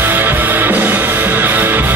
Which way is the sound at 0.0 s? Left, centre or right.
Right.